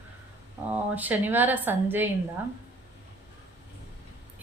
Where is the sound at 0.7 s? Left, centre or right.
Centre.